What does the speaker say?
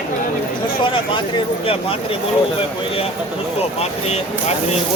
635 રૂપિયા, 35 બોલવું ભાઈ કોઈને. 635, 35.